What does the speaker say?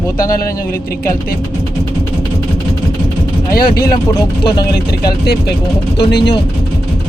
Butangan lang ninyo electrical tape. Ayaw, di lang pud hugton ang electrical tape kay kung hugton ninyo.